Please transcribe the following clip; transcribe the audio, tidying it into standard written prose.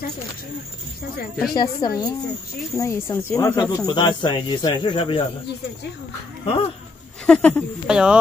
Xa sừng nó gì sừng chứ nó 我可不大生一生是啥不要？啊！哎呦。